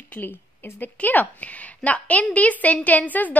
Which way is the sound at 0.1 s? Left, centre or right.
Left.